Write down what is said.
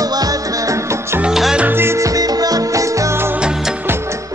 Wise man, and teach me practical.